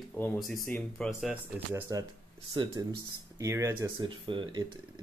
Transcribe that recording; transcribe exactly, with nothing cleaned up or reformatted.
Almost the same process, it's just that certain areas you search for it.